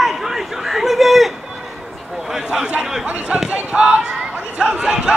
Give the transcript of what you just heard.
On your toes, Cox! On your toes, Cox!